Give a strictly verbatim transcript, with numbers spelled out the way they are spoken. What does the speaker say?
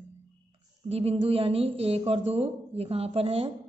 D बिंदु यानी एक और दो, ये कहाँ पर है?